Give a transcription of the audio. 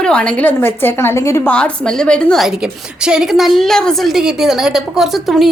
ആണെങ്കിലും ഒന്ന് വെച്ചേക്കണം, അല്ലെങ്കിൽ ഒരു ബാഡ് സ്മെല്ല് വരുന്നതായിരിക്കും. പക്ഷേ എനിക്ക് നല്ല റിസൾട്ട് കിട്ടിയതാണ് കേട്ടോ. ഇപ്പോൾ കുറച്ച് തുണി.